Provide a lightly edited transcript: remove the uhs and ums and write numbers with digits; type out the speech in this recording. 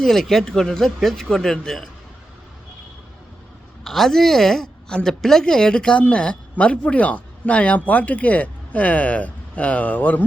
கேட்டுக்கொண்டிருந்தேன், பேசிக்கொண்டிருந்தேன். அது அந்த பிளக்கை எடுக்காமல் மறுபடியும் நான் என் பாட்டுக்கு ஒரு.